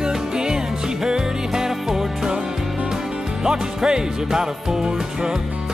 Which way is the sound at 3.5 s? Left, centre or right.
Centre.